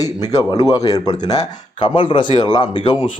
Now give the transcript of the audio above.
மிக வலுவாக ஏற்படுத்தின. கமல் ரசிகர்கள்லாம் மிகவும்.